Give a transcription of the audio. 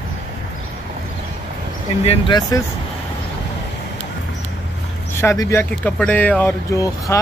Indian dresses, शादी ब्याह के कपड़े और जो।